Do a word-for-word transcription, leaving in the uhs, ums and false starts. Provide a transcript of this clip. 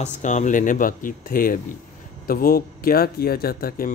काम लेने बाकी थे अभी। तो वो क्या किया जाता कि।